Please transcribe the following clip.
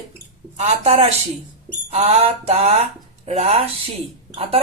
আতারাশি, আতারাশি।